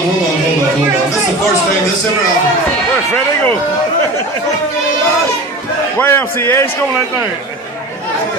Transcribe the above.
Hold on, hold on, hold on. This is the first time this ever happened. Where's Freddie go? YMCA's coming out now.